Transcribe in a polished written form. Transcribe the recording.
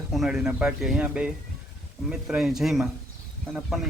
ઉનાળીના પાટિયા અહીંયા બે મિત્ર અહીં જઈમાં અને પનીર.